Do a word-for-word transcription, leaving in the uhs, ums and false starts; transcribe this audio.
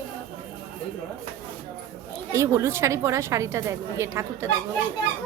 এই হলুদ শাড়ি পরা শাড়িটা দেখো, ইয়ে ঠাকুরটা দেখো।